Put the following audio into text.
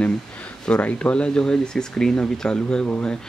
तो राइट वाला जो है जिसकी स्क्रीन अभी चालू है वो है।